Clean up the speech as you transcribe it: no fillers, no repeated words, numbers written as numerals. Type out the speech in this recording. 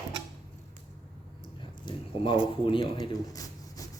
ผมเอาคูนี้ออกให้ดู